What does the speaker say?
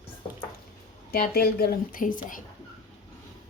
ત્યાં તેલ ગરમ થઈ જાય.